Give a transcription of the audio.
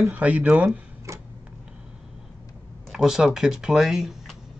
How you doing? What's up, Kids Play?